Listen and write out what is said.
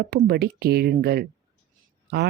நிரப்பும்படி கேளுங்கள்.